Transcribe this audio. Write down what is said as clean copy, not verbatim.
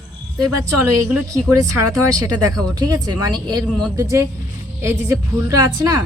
তো এবার চলো এগুলো কি করে ছাড়াতে হয় সেটা দেখাবো, ঠিক আছে? মানে এর মধ্যে যে এই যে ফুলটা আছে না,